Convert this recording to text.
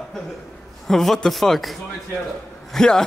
What the fuck? Zo weet jij dat. Ja.